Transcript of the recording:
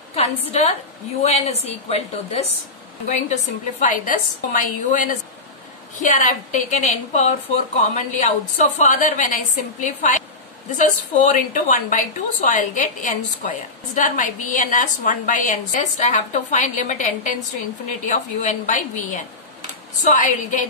Consider un is equal to this. I'm going to simplify this. So my un is, here I have taken n power 4 commonly out. So further when I simplify, this is 4 into 1 by 2, so I'll get n square. Consider my Vn as 1 by n. Just I have to find limit n tends to infinity of un by Vn. So I will get